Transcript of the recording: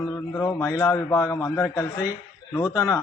అందరూ మహిళా విభాగం అందరూ కలిసి నూతన.